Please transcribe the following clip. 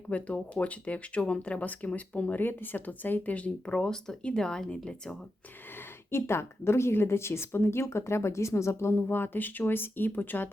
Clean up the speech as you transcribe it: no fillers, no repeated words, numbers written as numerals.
Ви того хочете. Якщо вам треба з кимось помиритися, то цей тиждень просто ідеальний для цього. І так, дорогі глядачі, з понеділка треба дійсно запланувати щось і почати.